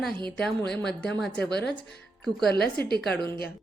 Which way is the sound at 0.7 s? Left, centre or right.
Centre.